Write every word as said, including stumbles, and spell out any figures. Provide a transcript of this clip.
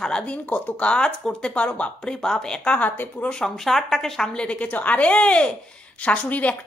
সারাদিন কত কাজ করতে পারো, বাপরে বাপ, একা হাতে পুরো সংসারটাকে সামলে রেখেছো। আরে শাশুড়ির এক।